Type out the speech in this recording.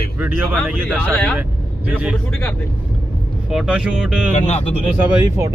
Video बनेगी उधर शादी में। जी। फोटो शूट कर दे। फोटो शूट करना आता तुझे। मूसा भाई, फोटो।